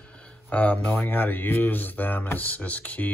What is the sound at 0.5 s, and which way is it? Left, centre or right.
Speech, left.